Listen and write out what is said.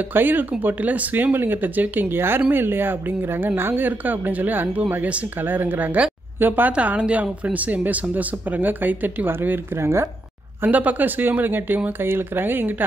கயிறு இழுக்கும் போட்டியில் சுயம்புலிங்கத்தை ஜெயிக்க இங்கே யாருமே இல்லையா அப்படிங்கிறாங்க. நாங்கள் இருக்கோம் அப்படின்னு சொல்லி அன்பு மகேஷும் கலருங்கிறாங்க. இதை பார்த்து ஆனந்தி அவங்க ஃப்ரெண்ட்ஸும் ரொம்ப சந்தோஷப்படுறாங்க, கைத்தட்டி வரவேற்கிறாங்க. அந்த பக்கம் சுயம்புலிங்க டீமும் கை இழுக்கிறாங்க. எங்கிட்ட.